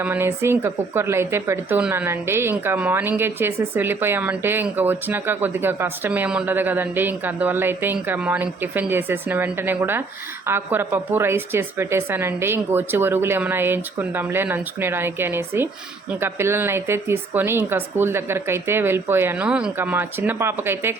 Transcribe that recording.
అనేసి ఇంకా కుక్కర్లో అయితే పెడుతూ ఉన్నానండి. ఇంకా మార్నింగే చేసేసి వెళ్ళిపోయామంటే ఇంకా వచ్చినాక కొద్దిగా కష్టం ఏముండదు కదండి. ఇంకా అందువల్ల అయితే ఇంకా మార్నింగ్ టిఫిన్ చేసేసిన వెంటనే కూడా ఆకుకూర పప్పు రైస్ చేసి పెట్టేశానండి. ఇంక వచ్చి ఒరుగులు ఏమైనా వేయించుకుందాంలే నంచుకునేడానికి అనేసి ఇంకా పిల్లల్ని అయితే తీసుకొని ఇంకా స్కూల్ దగ్గరకు అయితే వెళ్ళిపోయాను. ఇంకా మా చిన్న పాపకైతే.